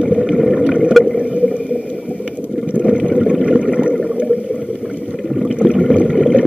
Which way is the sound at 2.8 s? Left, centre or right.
Right.